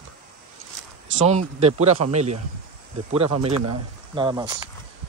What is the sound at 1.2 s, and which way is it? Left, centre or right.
Speech, right.